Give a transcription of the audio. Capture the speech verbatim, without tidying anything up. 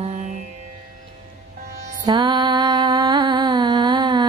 सा।